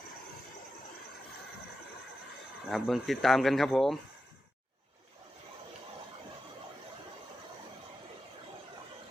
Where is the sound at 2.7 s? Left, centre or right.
Centre.